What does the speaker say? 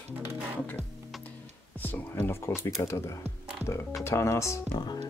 Okay. So, and of course we got the katanas.